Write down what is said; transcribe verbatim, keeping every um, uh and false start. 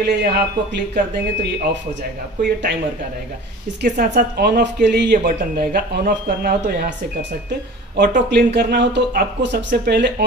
लिए यहाँ आपको क्लिक कर देंगे तो ये ऑफ हो जाएगा, आपको ये टाइमर का रहेगा। इसके साथ साथ ऑन ऑफ के लिए ये बटन रहेगा, ऑन ऑफ करना हो तो यहाँ से कर सकते हैं। ऑटो क्लीन करना हो तो आपको सबसे पहले।